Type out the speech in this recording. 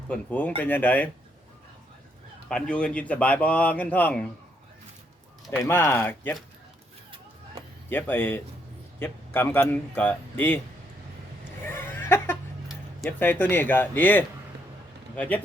เพื่อนฝูงเป็นยังไง ปันอยู่กันกินสบายบ่เงินทอง ได้มาเก็บ ไอ้เก็บกำกันก็ดี เก็บใส่ตัวนี้ก็ดี ก็เก็บ